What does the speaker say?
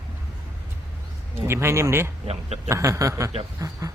หยิบให้นิ่มดิ ยำจับจับจับ